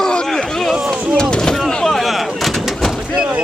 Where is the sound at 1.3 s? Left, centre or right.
Centre.